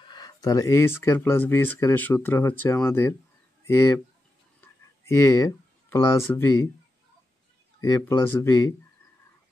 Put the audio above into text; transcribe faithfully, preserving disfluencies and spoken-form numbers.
তাহলে এ square plus B স্কোয়ারের সূত্র হচ্ছে আমাদের A A plus B A plus B।